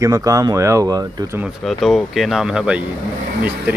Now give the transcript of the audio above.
कि मैं काम होया होगा टुचमुच का। तो क्या नाम है भाई मिस्त्री।